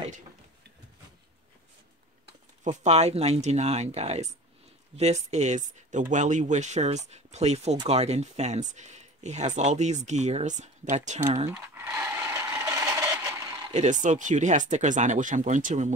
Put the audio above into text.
For $5.99, guys. This is the WellieWishers Playful Garden Fence. It has all these gears that turn. It is so cute. It has stickers on it, which I'm going to remove.